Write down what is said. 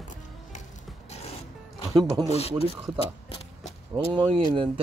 멍멍이 꼬리 크다. 멍멍이는.